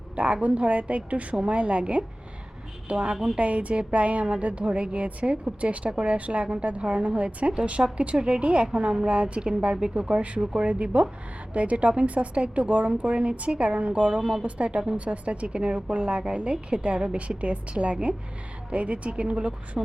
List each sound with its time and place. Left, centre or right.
0.4 s a woman's voice: right
3.3 s a woman's voice: right
5.5 s a woman's voice: right
9.7 s a woman's voice: right
11.5 s speech: right
15.5 s a woman's voice: right